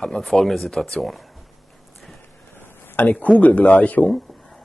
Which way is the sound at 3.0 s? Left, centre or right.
Left.